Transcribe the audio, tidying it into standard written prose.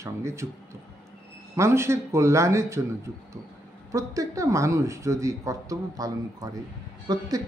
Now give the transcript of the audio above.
সঙ্গে যুক্ত, মানুষের কল্যাণের জন্য যুক্ত। প্রত্যেকটা মানুষ যদি কর্তব্য পালন করে, প্রত্যেক।